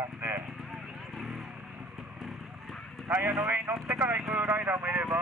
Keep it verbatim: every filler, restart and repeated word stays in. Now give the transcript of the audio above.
んで、タイヤの上に乗ってから行くライダーもいれば。